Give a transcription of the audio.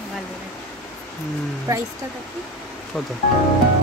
ভালো লাগে। প্রাইসটা দেখি। কত?